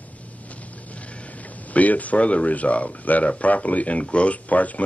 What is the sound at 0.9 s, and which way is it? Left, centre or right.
Speech, left.